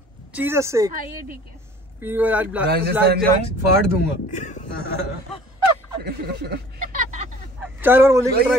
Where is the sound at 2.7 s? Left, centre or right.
Right.